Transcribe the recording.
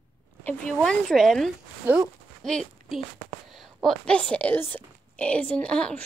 If you're wondering what this is, it is an